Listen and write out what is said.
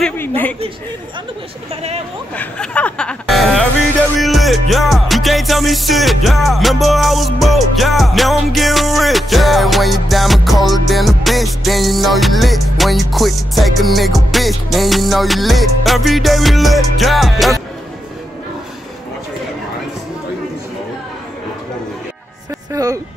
Me naked. Underwear, she got that Walmart. Every day we lit, yeah. You can't tell me shit, yeah. Remember I was broke, yeah. Now I'm getting rich, yeah. When you diamond colder than a bitch, then you know you lit. When you quick to take a nigga bitch, then you know you lit. Every day we lit, yeah. So.